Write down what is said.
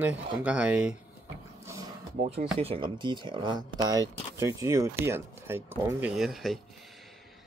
咧，咁梗係冇 train station 咁 detail 啦。但係最主要啲人係講嘅嘢係。